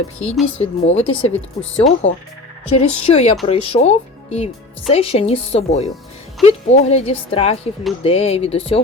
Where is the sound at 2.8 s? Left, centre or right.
Left.